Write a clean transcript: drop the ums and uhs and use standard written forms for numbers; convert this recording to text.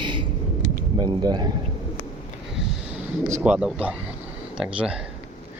Będę składał to. Także.